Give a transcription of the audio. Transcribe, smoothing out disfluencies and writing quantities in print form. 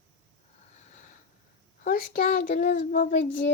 Hoş geldiniz babacığım.